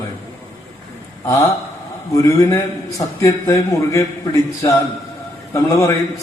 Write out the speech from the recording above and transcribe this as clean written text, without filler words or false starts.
ആ ഗുരുവിനെ, സത്യത്തെ മുറുകെ പിടിച്ചാൽ നമ്മൾ പറയും.